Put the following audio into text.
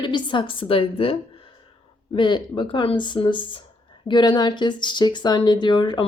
Böyle bir saksıdaydı ve bakar mısınız? Gören herkes çiçek zannediyor.